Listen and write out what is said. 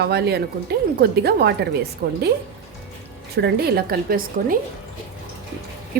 కావాలి అనుకుంటే ఇంకొద్దిగా వాటర్ వేసుకోండి. చూడండి, ఇలా కలిపేసుకొని.